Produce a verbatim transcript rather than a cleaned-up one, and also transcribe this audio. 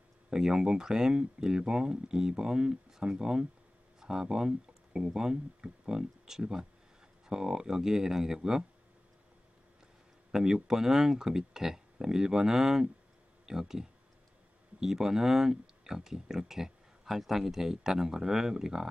여기 영 번 프레임, 일 번, 이 번, 삼 번, 사 번, 오 번, 육 번, 칠 번. 그래서 여기에 해당이 되고요. 그 다음에 육 번은 그 밑에, 그 다음에 일 번은 여기, 이 번은 여기 이렇게 할당이 되어 있다는 것을 우리가.